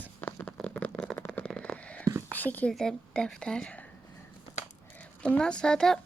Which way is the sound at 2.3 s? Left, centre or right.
Left.